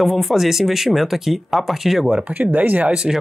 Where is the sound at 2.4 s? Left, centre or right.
Right.